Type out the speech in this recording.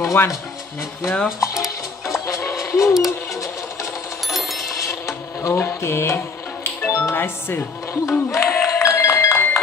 One, let's go. Ok, nice.